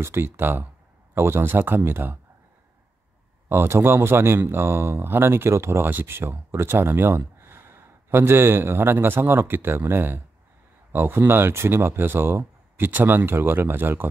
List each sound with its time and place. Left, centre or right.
0.0 s speech: right
3.4 s speech: right